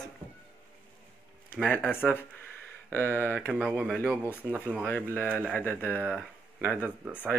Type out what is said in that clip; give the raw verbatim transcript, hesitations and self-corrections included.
مع الأسف آه، كما هو معلوم وصلنا في المغرب العدد العدد صعيب.